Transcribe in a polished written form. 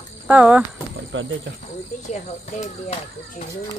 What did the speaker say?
Tao à? Phải đây cho.